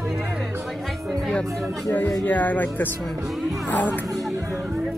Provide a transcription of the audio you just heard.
Yep. Yeah, I like this one. Oh, look.